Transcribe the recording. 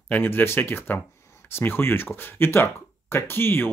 а не для всяких там смехуёчков. Итак, какие